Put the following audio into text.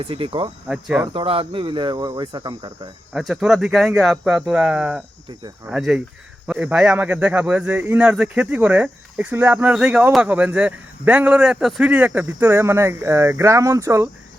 City को। अच्छा। और थोड़ा आदमी भी वैसा काम करता है। আচ্ছা, থোড়া দিখাएंगे आपका थोड़ा। ठीक है, हाँ। आ যাই, এই ভাই আমাকে দেখাবো যে ইনার যে খেতি করে, অ্যাকচুয়ালি আপনারা দেখে অবাক হবেন যে ব্যাঙ্গালোরে একটা সিটি একটা ভিতরে মানে গ্রাম অঞ্চল।